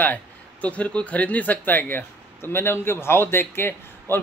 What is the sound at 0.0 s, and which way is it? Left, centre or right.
Speech, centre.